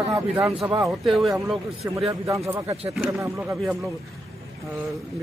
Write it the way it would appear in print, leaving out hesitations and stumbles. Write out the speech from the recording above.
विधानसभा होते हुए हम लोग सिमरिया विधानसभा का क्षेत्र में हम लोग अभी।